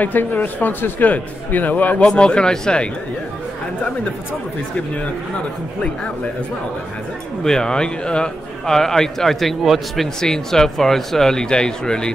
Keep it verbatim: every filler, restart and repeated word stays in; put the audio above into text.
I think the response is good. You know, what more can I say? Yeah, yeah. And I mean, the photography's given you another complete outlet as well, then, has it? Yeah, I, uh, I, I think what's been seen so far is early days, really.